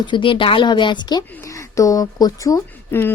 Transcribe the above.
কচু দিয়ে ডাল হবে আজকে। তো কচু।